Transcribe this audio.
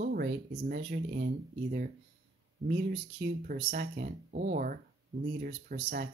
Flow rate is measured in either meters cubed per second or liters per second.